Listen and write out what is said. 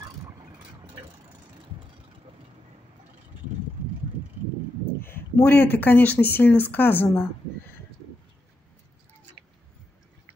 Море — это, конечно, сильно сказано.